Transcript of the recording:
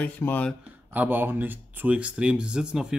Ich mal, aber auch nicht zu extrem. Sie sitzen auf jeden